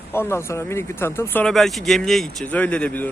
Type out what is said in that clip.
Ondan sonra minik bir tanıtım. Sonra belki Gemlik'e gideceğiz. Öyle de bir durum.